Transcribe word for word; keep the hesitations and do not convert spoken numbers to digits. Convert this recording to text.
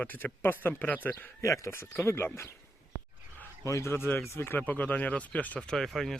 Zobaczycie postęp pracy, jak to wszystko wygląda. Moi drodzy, jak zwykle pogoda nie rozpieszcza. Wczoraj fajnie.